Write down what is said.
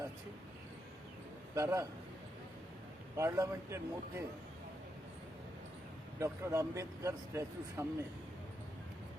আছে, তারা পার্লামেন্টের মধ্যে ডক্টর আম্বেদকর স্ট্যাচু সামনে।